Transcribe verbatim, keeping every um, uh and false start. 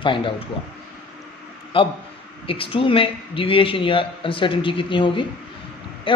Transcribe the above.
Find out हुआ। अब x to में डिविएशन या अनसर्टेनिटी कितनी होगी?